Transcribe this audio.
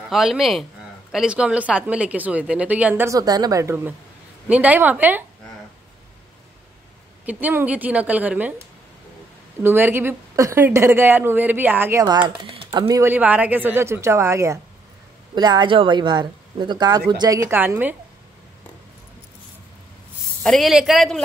Hall में। कल इसको हम लोग साथ में लेके सोए थे, नहीं तो ये अंदर सोता है ना बेडरूम में। नींद आई वहाँ पे? कितनी मूंगी थी ना कल घर में। नुमेर की भी डर गया, नुमेर भी आ गया बाहर। अम्मी बोली बाहर आके सो जाओ, चुपचाप आ गया। बोले आ जाओ भाई बाहर, नहीं तो कहाँ घुस जाएगी कान में। अरे ये लेकर आए तुम।